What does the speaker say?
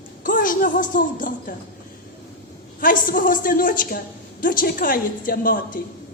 Кожного солдата. Хай свого синочка дочекається мати.